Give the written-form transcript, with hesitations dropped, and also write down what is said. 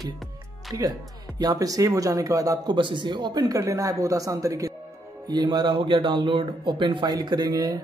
ठीक है, यहाँ पे सेव हो जाने के बाद आपको बस इसे ओपन कर लेना है बहुत आसान तरीके। ये हमारा हो गया download, open file करेंगे।